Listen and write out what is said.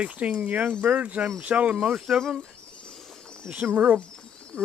16 young birds. I'm selling most of them. There's some real,